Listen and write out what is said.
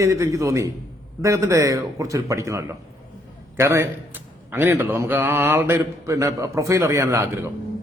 കഴിഞ്ഞിട്ട് എനിക്ക് തോന്നി ഇദ്ദേഹത്തിന്റെ കുറിച്ചൊരു പഠിക്കണമല്ലോ. കാരണം അങ്ങനെയുണ്ടല്ലോ, നമുക്ക് ആ ആളുടെ ഒരു പിന്നെ പ്രൊഫൈൽ അറിയാനൊരു ആഗ്രഹം.